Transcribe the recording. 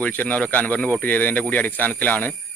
അനുകൂലിച്ചിരുന്നവരൊക്കെ അൻവറിന് വോട്ട് ചെയ്തതിന്റെ കൂടി അടിസ്ഥാനത്തിലാണ്.